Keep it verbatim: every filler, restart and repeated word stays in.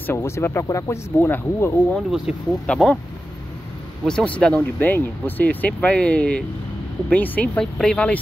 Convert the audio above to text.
Você vai procurar coisas boas na rua ou onde você for, tá bom? Você é um cidadão de bem, você sempre vai... O bem sempre vai prevalecer.